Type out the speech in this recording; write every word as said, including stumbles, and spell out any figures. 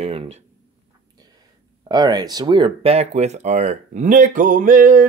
All right, so we are back with our Nickel.